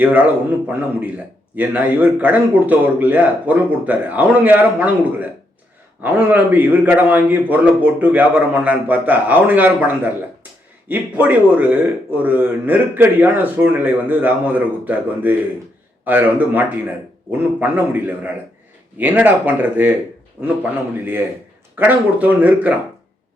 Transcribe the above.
இவரால் ஒன்றும் பண்ண முடியல. ஏன்னா இவர் கடன் கொடுத்தவர்கள் இல்லையா, பொருள் கொடுத்தாரு, அவனுங்க யாரும் பணம் கொடுக்கல. அவனுங்க நம்பி இவர் கடன் வாங்கி பொருளை போட்டு வியாபாரம் பண்ணலான்னு பார்த்தா அவனுங்க யாரும் பணம் தரல. இப்படி ஒரு ஒரு நெருக்கடியான சூழ்நிலை வந்து தாமோதர குப்தாவுக்கு வந்து அதில் வந்து மாட்டிக்கினார். ஒன்றும் பண்ண முடியல இவரால். என்னடா பண்ணுறது, ஒன்றும் பண்ண முடியலையே. கடன் கொடுத்தவன் நெருக்கிறான்.